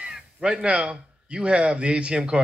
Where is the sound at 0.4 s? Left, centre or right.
Right.